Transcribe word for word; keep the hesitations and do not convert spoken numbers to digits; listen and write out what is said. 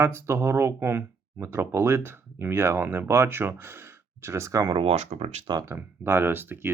Року. Митрополит, ім'я його не бачу. Через камеру важко прочитати. Далі ось такі.